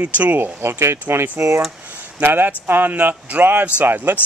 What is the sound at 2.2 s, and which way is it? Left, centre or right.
Speech, right.